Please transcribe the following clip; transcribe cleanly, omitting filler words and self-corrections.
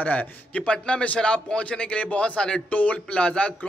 रहा है कि पटना में शराब पहुंचने के लिए बहुत सारे टोल प्लाजा।